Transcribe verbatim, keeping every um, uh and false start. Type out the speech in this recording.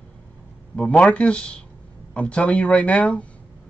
But Marcus, I'm telling you right now,